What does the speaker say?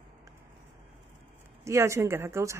第二圈给它钩长。